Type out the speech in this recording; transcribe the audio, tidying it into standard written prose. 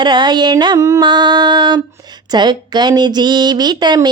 నారాయణమ్మ. చక్కని జీవితమే.